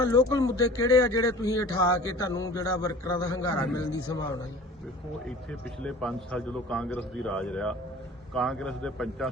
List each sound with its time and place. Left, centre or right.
0.0 s speech: centre
5.8 s a man's voice: centre